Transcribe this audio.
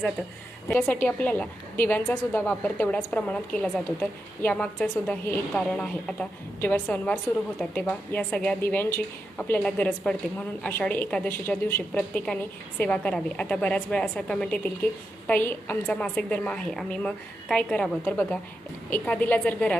जातं. त्यासाठी आपल्याला दिव्यांचासुद्धा वापर तेवढ्याच प्रमाणात केला जातो. तर यामागचं सुद्धा हे एक कारण आहे. आता जेव्हा सणवार सुरू होतात तेव्हा या सगळ्या दिव्यांची आपल्याला गरज पडते, म्हणून आषाढी एकादशीच्या दिवशी प्रत्येकाने सेवा करावी. आता बऱ्याच वेळा असा कमेंट येतील की ताई, आमचा मासिक धर्म आहे, आम्ही मग काय करावं? तर बघा, एखादीला जर घरात